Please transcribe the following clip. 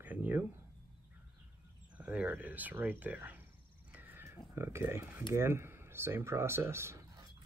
Can you? There it is, right there. Okay, again, same process.